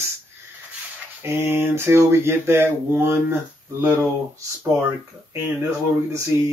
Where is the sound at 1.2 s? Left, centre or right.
Right.